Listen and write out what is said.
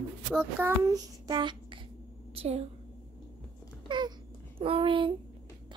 Welcome back to Lauren.